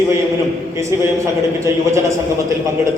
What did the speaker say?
വൈഎമ്മിനും KCYM സംഘടിപ്പിച്ച യുവജന സംഗമത്തിൽ പങ്കെടുത്ത.